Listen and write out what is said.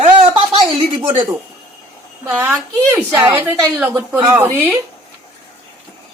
পাপাই এলি দিব দে তোক। বা, কি হৈছে? তই তাইৰ লগত পৰি পৰি।